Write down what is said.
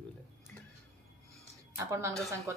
ଆପଣମାନଙ୍କର ସାଙ୍ଗେ।